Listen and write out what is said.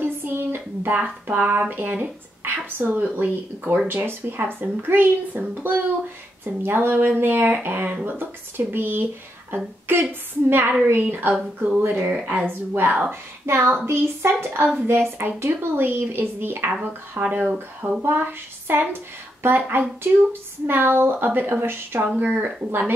Focusing bath bomb, and it's absolutely gorgeous. We have some green, some blue, some yellow in there, and what looks to be a good smattering of glitter as well. Now, the scent of this, I do believe, is the avocado co-wash scent, but I do smell a bit of a stronger lemon.